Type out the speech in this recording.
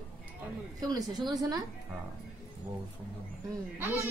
কেমন হয়েছে? সুন্দর হয়েছে না? হ্যাঁ, বহুত সুন্দর।